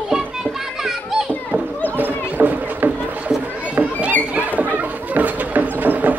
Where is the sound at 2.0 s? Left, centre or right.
Right.